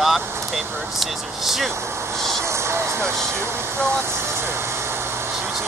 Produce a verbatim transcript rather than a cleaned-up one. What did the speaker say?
Rock, paper, scissors, shoot! Shoot, there's no shoot. We throw on scissors. Shoot.